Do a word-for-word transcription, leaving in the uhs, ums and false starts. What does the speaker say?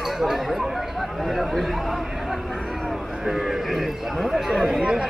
No, todavía.